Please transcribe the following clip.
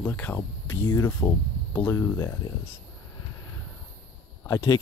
Look how beautiful blue that is. I take